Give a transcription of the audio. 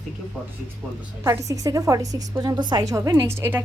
থেকে 46 পর্যন্ত সাইজ। 36 থেকে 46 পর্যন্ত সাইজ হবে। নেক্সট এটা।